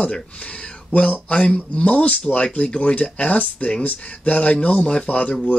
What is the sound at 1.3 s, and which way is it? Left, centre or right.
Speech, left.